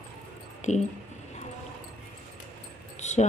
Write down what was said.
3 4।